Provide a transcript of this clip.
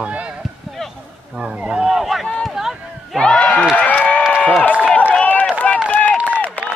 Oh, no. Oh, Jesus Christ.